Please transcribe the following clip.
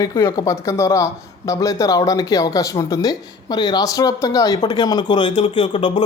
మీకు ఈ యొక్క పథకం ద్వారా డబ్బులు అయితే రావడానికి అవకాశం ఉంటుంది. మరి రాష్ట్ర వ్యాప్తంగా ఇప్పటికే మనకు రైతులకి యొక్క డబ్బులు.